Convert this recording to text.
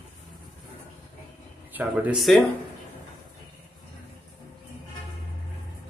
Deixa a água descer.